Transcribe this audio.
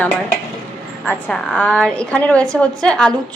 আমার। আচ্ছা, আর এখানে রয়েছে হচ্ছে আলুর।